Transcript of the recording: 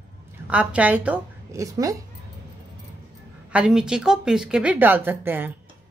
आप चाहे तो इसमें हरी मिर्ची को पीस के भी डाल सकते हैं।